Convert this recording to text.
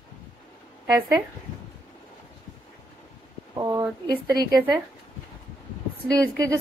ऐसे। और इस तरीके से स्लीव्स के जो